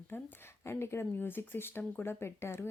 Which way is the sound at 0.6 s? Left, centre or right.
Left.